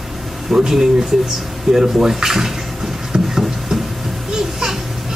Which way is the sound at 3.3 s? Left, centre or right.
Centre.